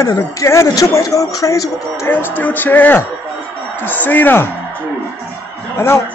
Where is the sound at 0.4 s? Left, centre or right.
Left.